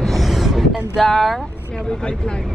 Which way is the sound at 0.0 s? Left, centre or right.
Centre.